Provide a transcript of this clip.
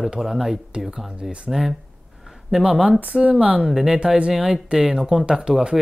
取らないっていう感じですね。で、まあ、マンツーマンでね、対人相手のコンタクトが増